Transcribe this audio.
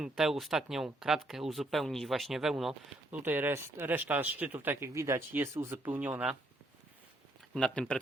Tę ostatnią kratkę uzupełnić właśnie wełną. Tutaj reszta szczytów, tak jak widać, jest uzupełniona na tym.